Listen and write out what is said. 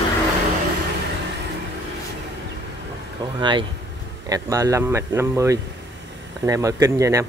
Có 2 S35, S50. Anh em ở kinh nha anh em.